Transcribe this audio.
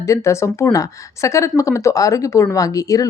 ಸಂಪೂರ್ಣ ಸಕಾರಾತ್ಮಕ ಮತ್ತು ಆರೋಗ್ಯಪೂರ್ಣವಾಗಿ ಇರಲು.